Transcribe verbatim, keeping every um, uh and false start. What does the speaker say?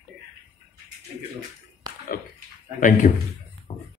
Thank you. Okay, thank you.